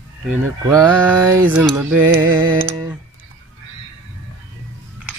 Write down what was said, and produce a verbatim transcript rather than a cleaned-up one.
In a cries in my bed.